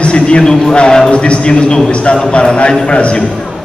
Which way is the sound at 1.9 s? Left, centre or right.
Left.